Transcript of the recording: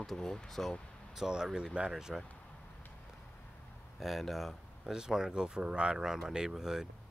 Comfortable, so it's all that really matters, right? And I just wanted to go for a ride around my neighborhood.